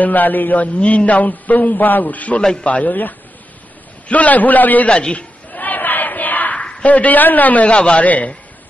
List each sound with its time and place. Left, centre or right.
0.0 s a man's voice: left
4.8 s a man's voice: left
5.5 s a sound: left
6.6 s a sound: left
6.9 s a man's voice: left
7.7 s a man's voice: left
8.0 s a man's voice: left